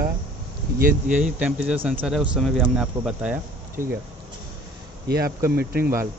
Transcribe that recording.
यही temperature sensor है, उस समय भी हमने आपको बताया, ठीक है। ये आपका मीटरिंग वाल्व।